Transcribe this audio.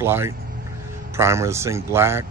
Light, primer this thing black.